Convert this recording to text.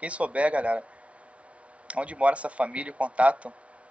Quem souber, galera, onde mora essa família, o contato.